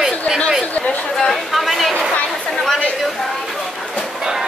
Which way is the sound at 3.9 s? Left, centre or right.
Centre.